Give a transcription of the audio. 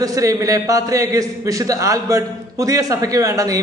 ജെറുസലേമിലെ പാത്രിയാർക്കീസ് വിശുദ്ധ ആൽബർട്ട് പുതിയ സഭയ്ക്ക് വേണ്ട.